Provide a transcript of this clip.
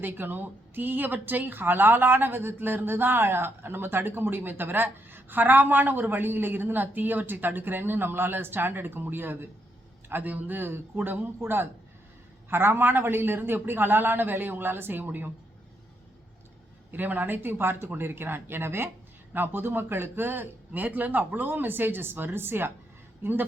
விதைக்கணும். தீயவற்றை ஹலாலான விதத்திலிருந்து தான் நம்ம தடுக்க முடியுமே தவிர ஹராமான ஒரு வழியில இருந்து நான் தீயவற்றை தடுக்கிறேன்னு நம்மளால ஸ்டாண்ட் எடுக்க முடியாது. அது வந்து கூடவும் கூடாது. ஹராமான வழியிலிருந்து எப்படி ஹலாலான வேலையை உங்களால் செய்ய முடியும்? இறைவன் அனைத்தையும் பார்த்து கொண்டிருக்கிறான். எனவே நான் பொதுமக்களுக்கு நேற்றுலேருந்து அவ்வளோ மெசேஜஸ் வரிசையாக இந்த.